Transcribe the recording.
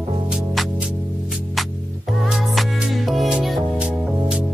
(no speech)